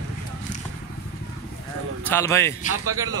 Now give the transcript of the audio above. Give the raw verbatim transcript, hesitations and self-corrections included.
चल भाई। आप पकड़ लो।